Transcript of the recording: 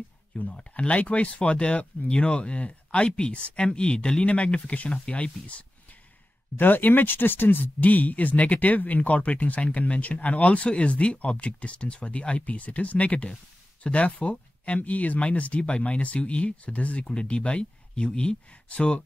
U naught. And likewise for the, eyepiece, ME, the linear magnification of the eyepiece. The image distance D is negative, incorporating sign convention, and also is the object distance for the eyepiece. It is negative. So therefore, ME is minus D by minus UE. So this is equal to D by UE. So